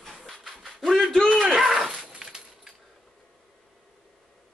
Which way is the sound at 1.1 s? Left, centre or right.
Centre.